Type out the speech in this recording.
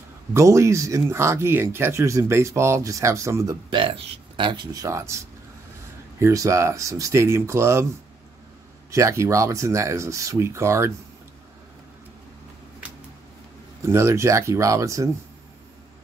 Goalies in hockey and catchers in baseball just have some of the best action shots. Here's some Stadium Club. Jackie Robinson, that is a sweet card. Another Jackie Robinson.